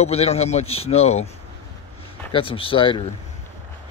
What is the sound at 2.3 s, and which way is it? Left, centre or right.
Speech, centre.